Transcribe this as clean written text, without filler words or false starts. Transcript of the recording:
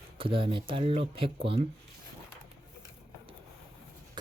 그 다음에 달러 패권.